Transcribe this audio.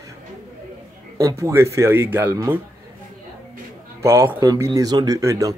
On pourrait faire également par combinaison de 1 dans.